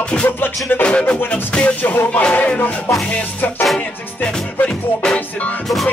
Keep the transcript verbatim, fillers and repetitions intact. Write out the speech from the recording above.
Reflection in the mirror when I'm scared, you hold my hand. My hands touch, your hands extend, ready for embracing. The